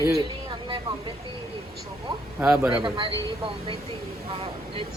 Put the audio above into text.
Actually અમે બોમ્બેથી છું હું. હા, બરાબર. તમારી બોમ્બેથી.